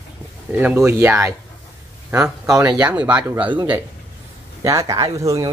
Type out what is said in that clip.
Lông đuôi dài. Đó, con này giá 13,5 triệu quý chị. Giá cả yêu thương nha.